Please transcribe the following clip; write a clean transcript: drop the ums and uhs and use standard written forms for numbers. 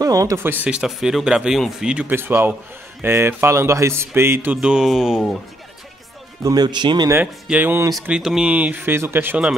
Foi ontem ou foi sexta-feira, eu gravei um vídeo, pessoal, falando a respeito do meu time, né? E aí um inscrito me fez o questionamento.